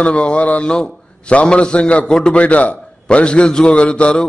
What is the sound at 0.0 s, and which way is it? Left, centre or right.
A man's voice, left.